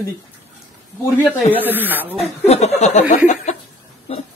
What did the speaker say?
পৰবি ইয়াতে, ইয়াতে দি।